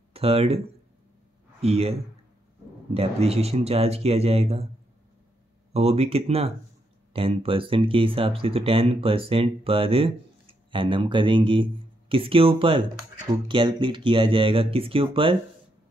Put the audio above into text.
Third year depreciation charge किया जाएगा, और वो भी कितना, 10% के हिसाब से, तो 10% पर एनम करेंगे। किसके ऊपर वो कैलकुलेट किया जाएगा, किसके ऊपर?